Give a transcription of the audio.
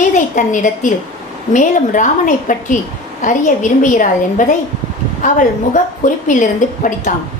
சீதை தன்னிடத்தில் மேலும் ராமனை பற்றி அறிய விரும்புகிறாள் என்பதை அவள் முகக்குறிப்பிலிருந்து படித்தான்.